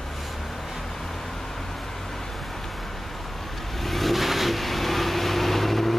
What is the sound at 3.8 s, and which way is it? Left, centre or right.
Vehicle, centre.